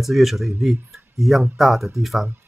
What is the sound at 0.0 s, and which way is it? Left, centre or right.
Speech, centre.